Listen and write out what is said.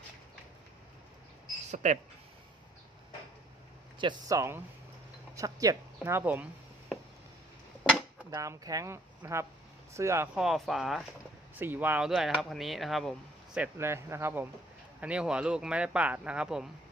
สเต็ป72ชัก7นะครับผม ดามแข้งนะครับ เสื้อข้อฝา4วาล์วด้วยนะครับคันนี้นะครับผมเสร็จเลยนะครับผม อันนี้หัวลูกไม่ได้ปาดนะครับผม